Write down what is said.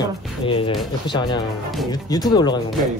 이게 이제 FC 안양 유튜브에 올라가는 건가요?